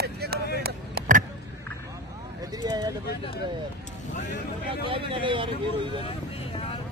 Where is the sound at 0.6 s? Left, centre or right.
Right.